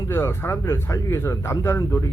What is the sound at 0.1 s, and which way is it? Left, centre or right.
Speech, left.